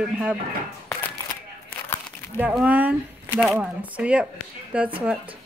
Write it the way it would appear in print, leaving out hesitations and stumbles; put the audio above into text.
Don't have that one, that one. So yep, that's what.